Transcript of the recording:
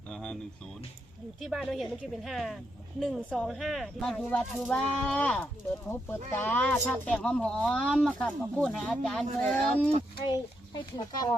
510 อยู่ที่บ้านเราเห็นเมื่อกี้เป็น5125ที่ มาอยู่วัดอยู่ว่า เปิดหูเปิดตาถ้าแป้งหอมๆมาครับมาพูดให้อาจารย์เพิ่น ให้ถือกอ